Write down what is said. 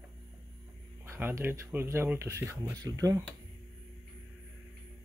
100, for example, to see how much it'll do.